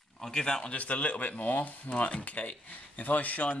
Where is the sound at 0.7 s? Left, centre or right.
Left.